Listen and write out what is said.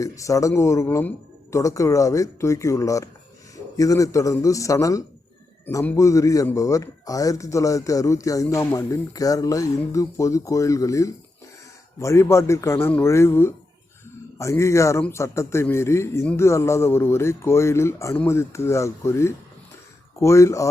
சடங்கு ஊர்வலம் தொடக்க விழாவை துவக்கியுள்ளார். இதனைத் தொடர்ந்து சனல் நம்பூதிரி என்பவர் 1965ஆம் ஆண்டின் கேரள இந்து பொது கோயில்களில் வழிபாட்டிற்கான நுழைவு அங்கீகாரம் சட்டத்தை மீறி இந்து அல்லாத ஒருவரை கோயிலில் அனுமதித்ததாக கூறி கோயில்.